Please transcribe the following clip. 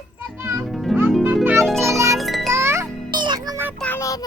একটা তাল চলে আসতো। এরকম তালের।